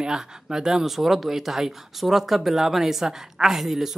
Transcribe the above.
Ah, maadaama suuraddu ay tahay suurad ka bilaabanaysa cahdi.